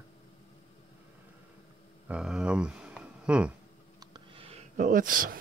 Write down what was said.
Well, let's